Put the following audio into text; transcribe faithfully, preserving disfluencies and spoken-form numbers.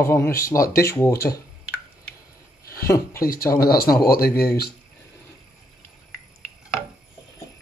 It's like dishwater. Please tell me that's not what they've used.